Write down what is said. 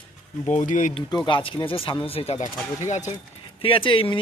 বৌদি ওই দুটো গাছ কিনেছে, সামনে সেটা দেখাবো, ঠিক আছে? ঠিক আছে, এই মিনি।